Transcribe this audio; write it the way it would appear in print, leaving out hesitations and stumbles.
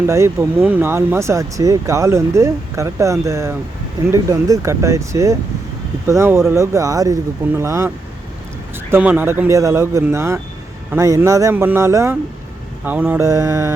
ஆகி இப்போ 3-4 மாதம் ஆச்சு. கால் வந்து கரெக்டாக அந்த எண்டுக்கிட்ட வந்து கட் ஆயிடுச்சு. இப்போ தான் ஓரளவுக்கு ஆறி இருக்குது புண்ணுலாம். சுத்தமாக நடக்க முடியாத அளவுக்கு இருந்தான். ஆனால் என்ன தான் பண்ணாலும் அவனோட.